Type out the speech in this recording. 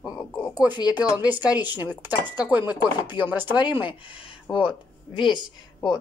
Кофе я пила, он весь коричневый, потому что какой мы кофе пьем? Растворимый. Вот, весь. Вот.